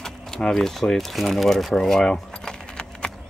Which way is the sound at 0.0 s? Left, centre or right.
Centre.